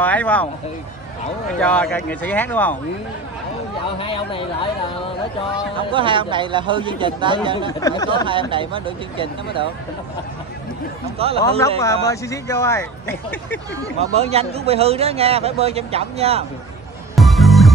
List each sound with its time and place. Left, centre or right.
0.0 s speech: centre
1.6 s speech: centre
4.0 s speech: centre
5.9 s speech: centre
7.8 s speech: centre
8.3 s speech: centre
11.2 s speech: centre
11.8 s speech: centre
13.7 s speech: centre
17.1 s music: centre